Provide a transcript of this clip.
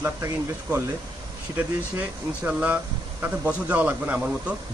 লাখ টাকা ইনভেস্ট করলে সেটা দিয়ে সে ইনশাল্লাহ তাতে বছর যাওয়া লাগবে না আমার মতো।